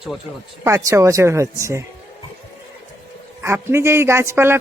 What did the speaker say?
বছর হচ্ছে। 5-6 বছর হচ্ছে। আপনি যে এই গাছপালা